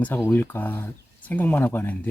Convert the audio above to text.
경사가 올릴까 생각만 하고 안 했는데.